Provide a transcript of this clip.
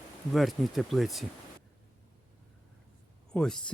В верхній теплиці. Ось.